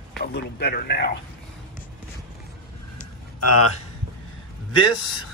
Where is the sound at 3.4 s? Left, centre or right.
Left.